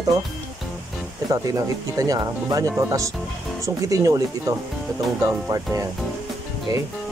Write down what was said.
Ito, kita nyo ha, baba nyo to, tapos sungkitin nyo ulit ito, itong down part na yan. Okay?